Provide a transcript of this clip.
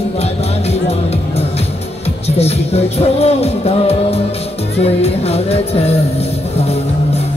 快把你忘了，这是对冲动最好的惩罚。